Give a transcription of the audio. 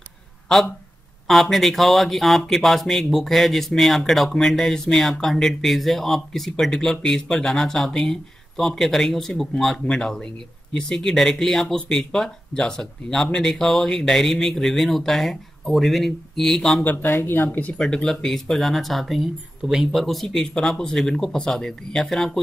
अब आपने देखा होगा कि आपके पास में एक बुक है जिसमें आपका डॉक्यूमेंट है, जिसमें आपका 100 पेज है, आप किसी पर्टिकुलर पेज पर जाना चाहते हैं तो आप क्या करेंगे, उसे बुकमार्क में डाल देंगे, जिससे कि डायरेक्टली आप उस पेज पर जा सकते हैं। आपने देखा होगा कि एक डायरी में एक रिबन होता है और वो रिबन यही काम करता है कि आप किसी पर्टिकुलर पेज पर जाना चाहते हैं तो वहीं पर उसी पेज पर आप उस रिबन को फंसा देते हैं, या फिर आपको।